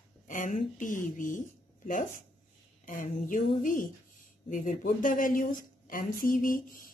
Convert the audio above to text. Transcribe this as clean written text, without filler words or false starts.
MPV plus MUV. We will put the values. MCV.